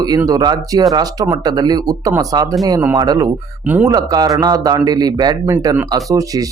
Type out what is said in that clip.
ಇಂದು ರಾಜ್ಯ, ರಾಷ್ಟ್ರಮಟ್ಟದಲ್ಲಿ ಉತ್ತಮ ಸಾಧನೆಯನ್ನು ಮಾಡಲು ಮೂಲ ಕಾರಣ ದಾಂಡೇಲಿ ಬ್ಯಾಡ್ಮಿಂಟನ್ ಅಸೋಸಿಯೇಷನ್.